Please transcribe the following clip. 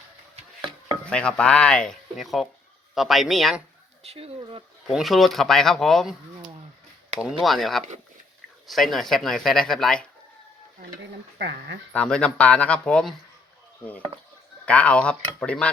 ใส่เข้าไปในครกต่อไปมีหยัง ชูรส ผงชูรสเข้าไปครับผม นัว ผงนัวเนี่ยครับใส่หน่อยแซ่บหน่อยใส่ได้แซ่บหลาย ตามด้วยน้ำปลา ตามด้วยน้ำปลานะครับผมนี่กะเอาครับปริมาณ